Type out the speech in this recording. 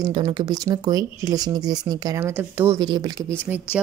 इन दोनों के बीच में कोई रिलेशन एग्जिस्ट नहीं कर रहा। मतलब दो वेरिएबल के बीच में जब